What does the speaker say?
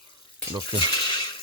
이렇게.